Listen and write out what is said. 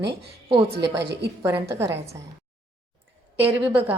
पोहोचले पाहिजे, इथपर्यंत करायचं आहे. एरवी बघा.